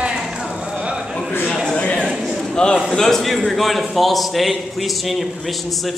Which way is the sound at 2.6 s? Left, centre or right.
Centre.